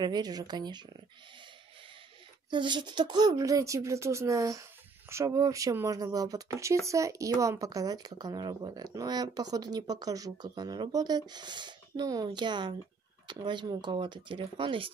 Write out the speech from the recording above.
Проверь уже, конечно же. Надо что-то такое найти блютузное, чтобы вообще можно было подключиться и вам показать, как оно работает. Но я, походу, не покажу, как оно работает. Ну, я возьму у кого-то телефон и